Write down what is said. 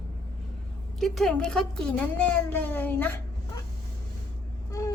คิดถึงพี่ข้าวจี่แน่ๆเลยนะ